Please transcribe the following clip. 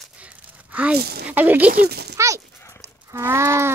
Hi, I will get you. Hi. Hi.